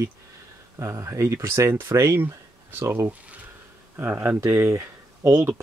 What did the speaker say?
80% frame. So and all the